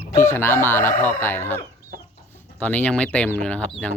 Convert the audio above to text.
ที่ชนะมานะพ่อไก่นะครับ ตอนนี้ยังไม่เต็มเลยนะครับยัง